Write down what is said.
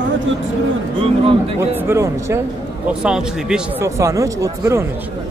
31 13 93 593 31 13.